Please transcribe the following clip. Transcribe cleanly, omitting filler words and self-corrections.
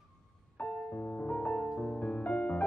(no speech)